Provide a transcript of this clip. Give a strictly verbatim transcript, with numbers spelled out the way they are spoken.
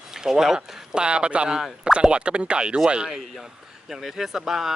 เพราะว่า แล้วตาประจำจังหวัดก็เป็นไก่ด้วย ใช่อย่างอย่างในเทศบาล